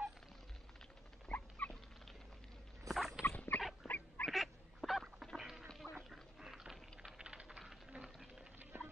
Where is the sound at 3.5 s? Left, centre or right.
Left.